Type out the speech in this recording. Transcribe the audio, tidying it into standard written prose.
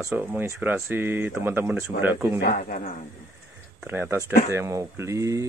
Masuk menginspirasi teman-teman di Sumberagung nih. Ternyata sudah ada yang mau beli.